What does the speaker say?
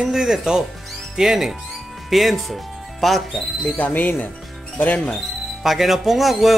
Y de todo. Tiene pienso, pasta, vitaminas, brema, para que nos ponga huevo.